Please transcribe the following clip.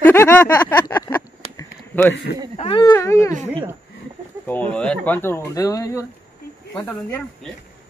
Pues, ¿cómo lo ves? ¿Cuánto lo hundieron ellos? ¿Cuánto lo hundieron? ¿Sí?